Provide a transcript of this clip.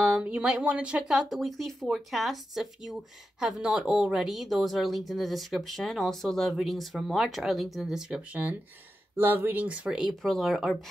You might want to check out the weekly forecasts if you have not already. Those are linked in the description. Also, love readings for March are linked in the description. Love readings for April are